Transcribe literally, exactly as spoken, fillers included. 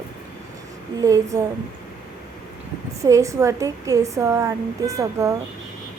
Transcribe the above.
Laser फेसवरती केस आणि ते सगळं.